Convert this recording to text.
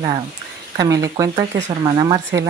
Lado. También le cuenta que su hermana Marcela.